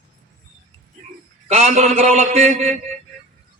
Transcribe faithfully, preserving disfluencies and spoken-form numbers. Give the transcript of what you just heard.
का आंदोलन करावं लागते?